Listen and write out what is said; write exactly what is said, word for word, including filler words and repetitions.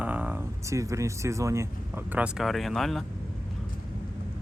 В цій, вірніше, в цій зоні краска оригінальна.